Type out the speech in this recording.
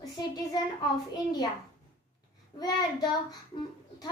Citizen of India. We are the